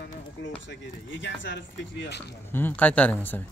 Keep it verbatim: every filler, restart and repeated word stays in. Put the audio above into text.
Oqlaversa kerak. Yegan sari sutga kiryapti mana. Hmm, qaytaring Musabek.